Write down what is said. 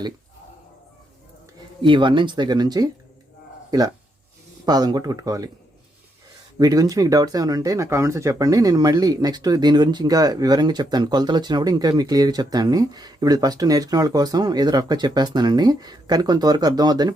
ఈ 1 ఇంచ్ దగ్గర నుంచి ఇలా పాదం కొట్టి కుట్టుకోవాలి. వీటి గురించి మీకు డౌట్స్ ఏమైనా ఉంటే నాకు కామెంట్స్ చెప్పండి. నేను మళ్ళీ నెక్స్ట్ దీని గురించి ఇంకా వివరంగా చెప్తాను. కొలతలు వచ్చినప్పుడు ఇంకా మీకు క్లియర్గా చెప్తానండి. ఇప్పుడు ఫస్ట్ నేర్చుకునే వాళ్ళ కోసం ఏదో రఫ్గా చెప్పేస్తున్నానండి, కానీ కొంతవరకు అర్థం అవుద్దని.